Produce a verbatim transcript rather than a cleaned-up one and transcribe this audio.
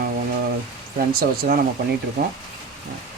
உங்கள் ஃப்ரெண்ட்ஸை வச்சு தான் நம்ம பண்ணிகிட்ருக்கோம்.